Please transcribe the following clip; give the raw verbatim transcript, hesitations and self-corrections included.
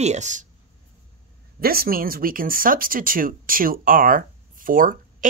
This means we can substitute two r for